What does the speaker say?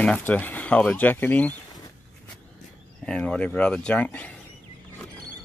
Enough to hold a jacket in and whatever other junk.